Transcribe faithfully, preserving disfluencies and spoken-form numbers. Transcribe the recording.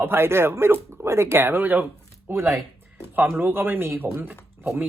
อภัยด้วยไม่รู้ไม่ได้แก่ไม่รู้จะพูดอะไร ความรู้ก็ไม่มีผมผมมี